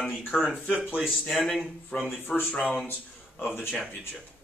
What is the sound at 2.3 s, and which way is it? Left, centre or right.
Speech, left.